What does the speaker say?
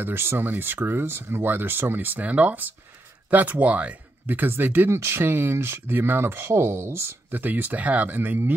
There's so many screws and why there's so many standoffs. That's why, because they didn't change the amount of holes that they used to have, and they